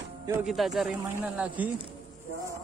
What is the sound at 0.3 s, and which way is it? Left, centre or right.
A man's voice, centre.